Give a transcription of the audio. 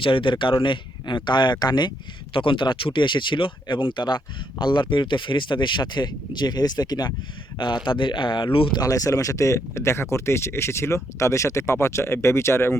ব্যভিচারীদের কারণে কানে, তখন তারা ছুটে এসেছিল এবং তারা আল্লাহর প্রেরিত ফেরেশতাদের সাথে, যে ফেরেশতা কিনা তাদের লূত আলাইহিস সালামের সাথে দেখা করতে এসেছিল, তাদের সাথে ব্যভিচার এবং।